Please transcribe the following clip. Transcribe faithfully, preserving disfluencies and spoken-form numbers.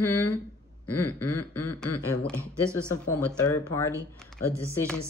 Mm, mm, mm, mm. And this was some form of third party, a decision.